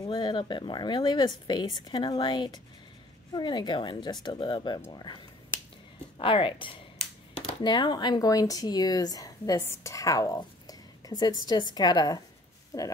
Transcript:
Little bit more. I'm going to leave his face kind of light. We're going to go in just a little bit more. All right, now I'm going to use this towel because it's just got a, I don't know,